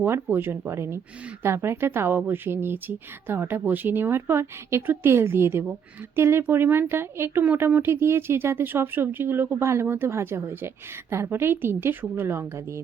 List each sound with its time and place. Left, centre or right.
0.0 s speech: right